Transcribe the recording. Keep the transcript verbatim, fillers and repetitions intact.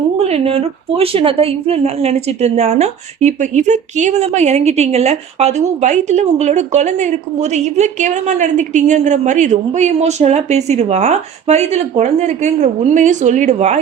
உங்களை என்னோட புருஷனை தான் இவ்வளோ நாள் நினைச்சிட்டு இருந்தேன். ஆனா இப்ப இவ்வளோ கேவலமா இறங்கிட்டீங்கல்ல, அதுவும் வயிற்றுல உங்களோட குழந்தை இருக்கும்போது இவ்வளோ கேவலமா நடந்துக்கிட்டீங்கிற மாதிரி ரொம்ப எமோஷனலா பேசிடுவா. வயிற்றுல குழந்தை இருக்குங்கிற உண்மையும் சொல்லிடுவா.